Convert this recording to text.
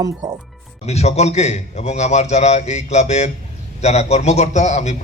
সম্ভব। আমি সকলকে এবং আমার যারা এই ক্লাবের যারা কর্মকর্তা, আমি।